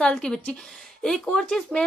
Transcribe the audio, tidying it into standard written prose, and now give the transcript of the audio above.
साल की बच्ची। एक और चीज मैं